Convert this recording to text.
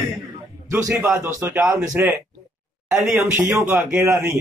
दूसरी बात दोस्तों, चार मिसरे, अली हम शियों का अकेला नहीं।